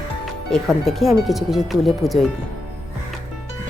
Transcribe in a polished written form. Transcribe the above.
এখান থেকে আমি কিছু কিছু তুলে পুজোয় দিই।